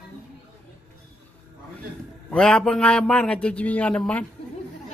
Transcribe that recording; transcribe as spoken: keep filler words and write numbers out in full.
Oya apa ngai man ngajab jibi ngan man.